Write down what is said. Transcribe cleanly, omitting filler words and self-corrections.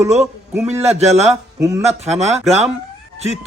হলো কুমিল্লা জেলা, হোমনা থানা, গ্রাম।